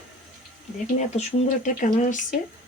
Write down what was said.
দেখুন এত সুন্দর একটা কালার আসছে।